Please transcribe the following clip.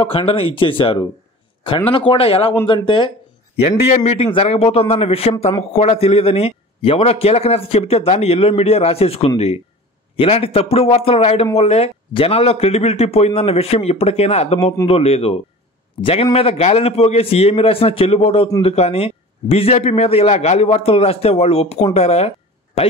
ఖండన ఇచ్చేశారు. ఖండన కూడా ఎలా ఉందంటే, ఎన్డీఏ మీటింగ్ జరగబోతోందన్న విషయం తమకు కూడా తెలియదని ఎవరో కీలక నేత చెబితే దాన్ని ఎల్లో మీడియా రాసేసుకుంది. ఇలాంటి తప్పుడు వార్తలు రాయడం వల్లే జనాల్లో క్రెడిబిలిటీ పోయిందన్న విషయం ఇప్పటికైనా అర్థమవుతుందో లేదో. జగన్ మీద గాలిని పోగేసి ఏమి రాసినా చెల్లుబాటు అవుతుంది, కానీ బీజేపీ మీద ఇలా గాలి వార్తలు రాస్తే వాళ్ళు ఒప్పుకుంటారా?